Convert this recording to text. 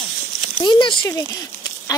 Мы нашли.